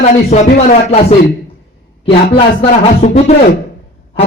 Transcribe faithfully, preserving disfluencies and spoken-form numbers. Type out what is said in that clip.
आणि स्वाभिमान वाटला असेल की आपला असणारा हा सुपुत्र. हा.